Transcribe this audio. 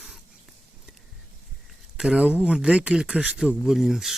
Траву декілька штук, блін.